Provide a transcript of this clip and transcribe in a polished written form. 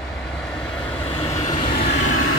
(no speech)